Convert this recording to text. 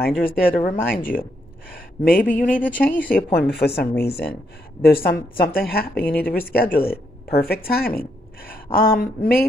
Reminder is there to remind you. Maybe you need to change the appointment for some reason. There's something happened. You need to reschedule it. Perfect timing. Maybe